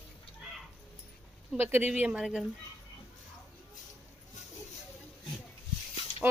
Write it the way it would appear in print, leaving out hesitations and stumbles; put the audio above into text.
बकरी भी है हमारे घर में।